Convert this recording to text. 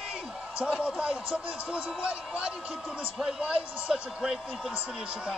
Tell about that. So, Ms. Felicity, why do you keep doing this parade? Why is this such a great thing for the city of Chicago?